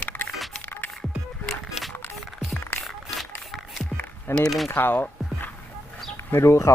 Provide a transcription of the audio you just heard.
อันนี้เป็นเขา ไม่รู้เขา